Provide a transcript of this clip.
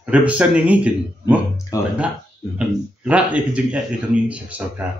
Represent ïa ngi kein, mo? Paidbah. Rah ïa ka jingeh ïa jong ngi sha ka sorkar.